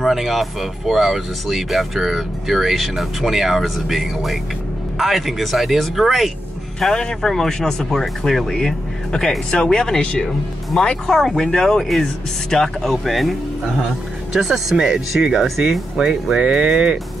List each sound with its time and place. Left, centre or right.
0.0 s speech: centre
6.8 s speech: centre
8.5 s speech: centre
11.1 s speech: centre
13.8 s speech: centre
16.3 s speech: right